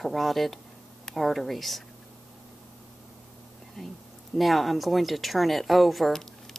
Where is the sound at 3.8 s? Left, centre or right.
Centre.